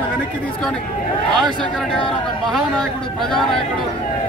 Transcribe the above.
వెనక్కి తీసుకొని రాజశేఖర రెడ్డి గారు ఒక మహానాయకుడు, ప్రజానాయకుడు.